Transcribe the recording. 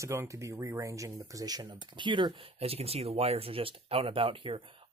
Going to be rearranging the position of the computer. As you can see, the wires are just out and about here.